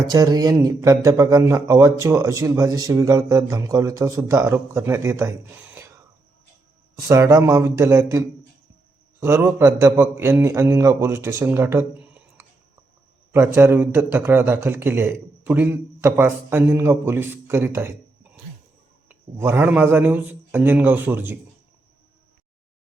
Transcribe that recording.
प्राचार्य यांनी प्राध्यापकांना अवाच्य व अश्लील भाषेत शिवीगाळ करत धमकावल्याचा सुद्धा आरोप करण्यात येत आहे. सारडा महाविद्यालयातील सर्व प्राध्यापक यांनी अंजनगाव पोलीस स्टेशन गाठत प्राचार्यविरुद्ध तक्रार दाखल केली आहे. पुढील तपास अंजनगाव पोलीस करीत आहेत. वऱ्हाड माझा न्यूज, अंजनगाव सुर्जी.